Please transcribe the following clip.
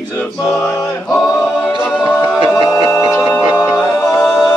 Of my heart.